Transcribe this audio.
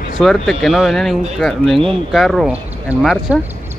Suerte que no venía ningún carro en marcha.